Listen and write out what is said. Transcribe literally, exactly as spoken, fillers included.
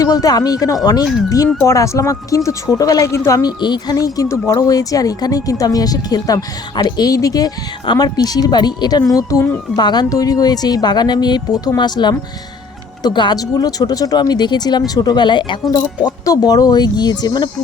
বলতে আমি এখানে অনেক দিন পর আসলাম, আর কিন্তু ছোটোবেলায় কিন্তু আমি এইখানেই কিন্তু বড় হয়েছি, আর এখানেই কিন্তু আমি এসে খেলতাম। আর এই দিকে আমার পিসির বাড়ি, এটা নতুন বাগান তৈরি হয়েছে, এই বাগানে আমি এই প্রথম আসলাম। তো গাছগুলো ছোট ছোট আমি দেখেছিলাম ছোটোবেলায়, এখন দেখো কত বড় হয়ে গিয়েছে, মানে।